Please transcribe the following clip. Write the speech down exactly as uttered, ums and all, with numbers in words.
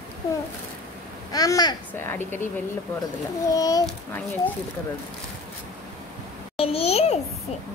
ஆமா. சரி, அடிக்கடி வெளியில் போகிறதில்ல, வாங்கி வச்சு இருக்கிறது.